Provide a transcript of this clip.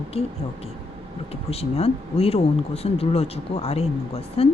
여기, 여기 이렇게 보시면 위로 온 곳은 눌러주고 아래에 있는 것은.